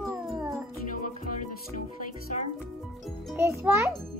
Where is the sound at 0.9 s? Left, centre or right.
Left.